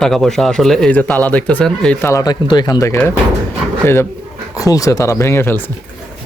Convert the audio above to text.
টাকা পয়সা। আসলে এই যে তালা দেখতেছেন, এই তালাটা কিন্তু এখান থেকে এই যে খুলছে, তারা ভেঙে ফেলছে।